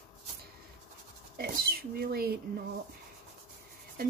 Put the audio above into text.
It's really not. And